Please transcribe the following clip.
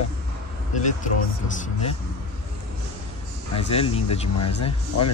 Eletrônica, assim, né? Mas é linda demais, né? Olha.